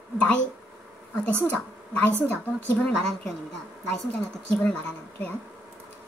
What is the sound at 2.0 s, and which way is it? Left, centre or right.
Speech, left.